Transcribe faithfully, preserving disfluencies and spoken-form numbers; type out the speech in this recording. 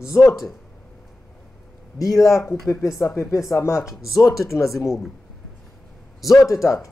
Zote bila kupepesa pepesa macho, zote tunazimudu, zote tatu.